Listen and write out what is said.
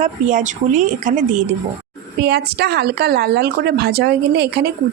পেঁয়াজগুলি এখানে দিয়ে দেবো। পেঁয়াজটা হালকা লাল লাল করে ভাজা হয়ে গেলে এখানে।